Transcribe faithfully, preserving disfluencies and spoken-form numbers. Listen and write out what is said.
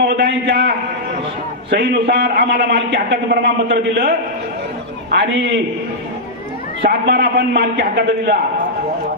महोदयांच्या सहीनुसार आम्हाला मालकी हक्काचं प्रमाणपत्र दिलं आणि सातबारा पण मालकी हक्काचा दिला.